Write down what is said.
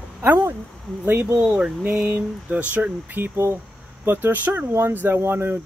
I won't label or name the certain people, but there are certain ones that want to